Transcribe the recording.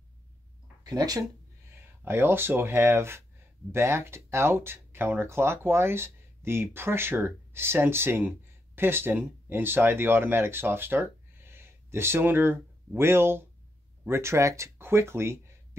connection. I also have backed out counterclockwise the pressure sensing piston inside the automatic soft start. The cylinder will retract quickly.